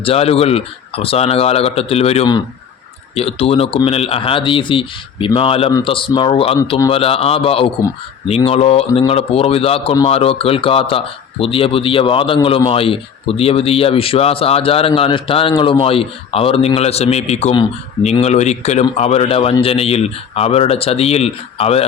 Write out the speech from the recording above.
ദജ്ജാലുകൾ അവസാന കാലഘട്ടത്തിൽ വരും. യഅ്തൂനകും മിനൽ അഹാദീസി ബിമാ ലം തസ്മഉ അൻതും വലാ ആബാഉക്കും. നിങ്ങളോ നിങ്ങളുടെ പൂർവ്വപിതാക്കന്മാരോ കേൾക്കാത്ത പുതിയ പുതിയ വാദങ്ങളുമായി, പുതിയ പുതിയ വിശ്വാസ ആചാരങ്ങൾ അനുഷ്ഠാനങ്ങളുമായി അവർ നിങ്ങളെ സമീപിക്കും. നിങ്ങൾ ഒരിക്കലും അവരുടെ വഞ്ചനയിൽ, അവരുടെ ചതിയിൽ,